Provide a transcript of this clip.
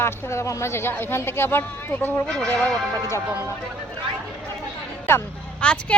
আসতে আমরা এখান থেকে আবার টোটো ধরবো, ধরে আবার ওয়াটার পার্কে যাবো আমরা। আজকে।